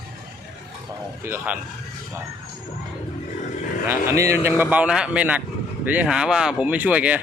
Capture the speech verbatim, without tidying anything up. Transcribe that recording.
เอาทีละคันนะ นะอันนี้ยังเบาๆนะฮะไม่หนัก เดี๋ยวจะหาว่าผมไม่ช่วยแก